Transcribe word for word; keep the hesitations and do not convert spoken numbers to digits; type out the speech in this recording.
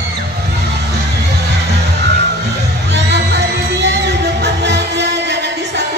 Kakak panitia di depan aja, jangan di.